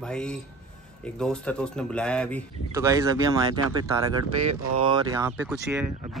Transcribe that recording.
भाई एक दोस्त है तो उसने बुलाया है अभी। तो गाइज़ अभी हम आए थे यहाँ पे तारागढ़ पे, और यहाँ पे कुछ ये अभी।